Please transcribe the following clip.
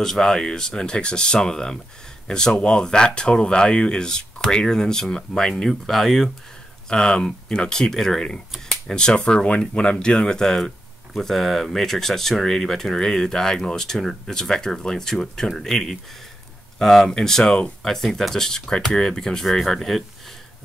Values and then takes the sum of them. And so while that total value is greater than some minute value, keep iterating. And so for when I'm dealing with a matrix that's 280 by 280, the diagonal is 200. It's a vector of length 280. And so I think that this criteria becomes very hard to hit.